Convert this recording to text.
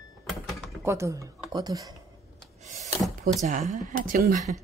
꼬들꼬들 보자. 정말.